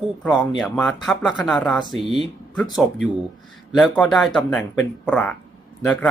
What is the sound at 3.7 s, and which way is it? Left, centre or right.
Speech, centre.